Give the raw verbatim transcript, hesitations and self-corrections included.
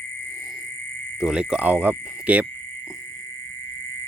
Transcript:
ตัวเล็กก็เอาครับ เก็บ